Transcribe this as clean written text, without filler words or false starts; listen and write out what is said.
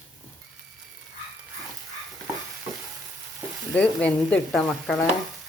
ഇത് വെന്തിട്ട മക്കളെ.